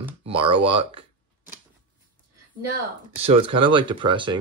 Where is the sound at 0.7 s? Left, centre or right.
Centre.